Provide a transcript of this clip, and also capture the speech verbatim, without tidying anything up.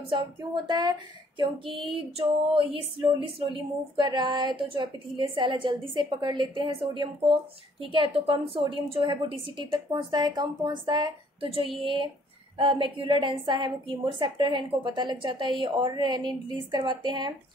Absorb क्यों होता है? क्योंकि जो ये slowly slowly move कर रहा है तो जो एपिथेलियल सेल है जल्दी से पकड़ लेते हैं सोडियम को, ठीक है। तो कम सोडियम जो है वो डीसीटी तक पहुंचता है, कम पहुंचता है, तो जो ये मैक्यूलर डेंसा है वो कीमोरिसेप्टर है, इनको पता लग जाता है, ये और रेनिन रिलीज करवाते हैं।